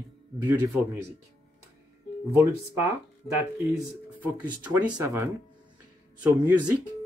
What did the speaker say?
Beautiful music. Voluspa, that is focus 27. So music.